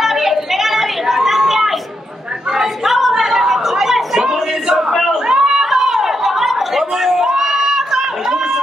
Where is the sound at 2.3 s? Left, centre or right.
Centre.